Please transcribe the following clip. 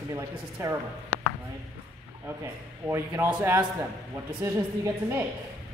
And be like, this is terrible, right? Okay. Or you can also ask them, what decisions do you get to make?